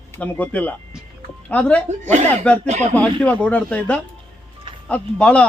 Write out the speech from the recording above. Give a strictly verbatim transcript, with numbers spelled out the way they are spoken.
ನಮ್ಗೆ ಗೊತ್ತಿಲ್ಲ. ಆದರೆ ಒಳ್ಳೆ ಅಭ್ಯರ್ಥಿ, ಪಾಪ ಆಕ್ಟಿವ್ ಆಗಿ ಓಡಾಡ್ತಾ ಇದ್ದ. ಅದು ಭಾಳ.